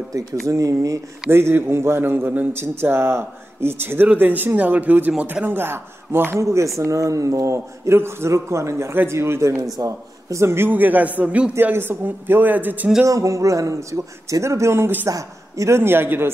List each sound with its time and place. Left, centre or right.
0.5 s a man's voice: right
1.3 s speech: right
6.4 s a man's voice: right
10.7 s speech: right
11.7 s speech: right
13.0 s a man's voice: right
15.0 s speech: right